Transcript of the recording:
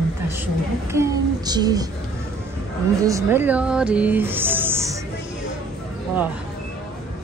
Cachorro quente, um dos melhores. Ó.